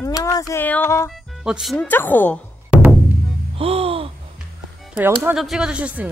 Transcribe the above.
안녕하세요. 진짜 커. 저 영상 좀 찍어주실 수 있나요?